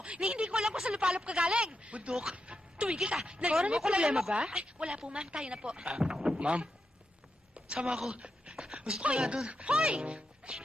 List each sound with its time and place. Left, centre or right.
0.2 s a woman's voice: centre
7.5 s a sound: right
8.1 s dog: right
8.5 s speech: right
9.5 s a child's voice: right